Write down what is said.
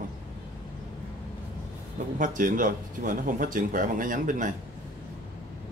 Nó cũng phát triển rồi, chứ mà nó không phát triển khỏe bằng cái nhánh bên này.